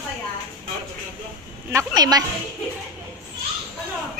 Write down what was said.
Naku, may.